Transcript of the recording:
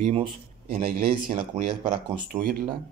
Vivimos en la iglesia, en la comunidad, para construirla.